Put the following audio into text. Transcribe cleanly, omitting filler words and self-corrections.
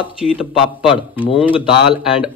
Cheat papad, moong dal and.